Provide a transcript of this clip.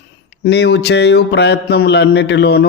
నీవు చేయు ప్రయత్నములన్నిటిలోనూ.